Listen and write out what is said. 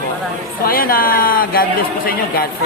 So ayan, God bless po sa inyo. God.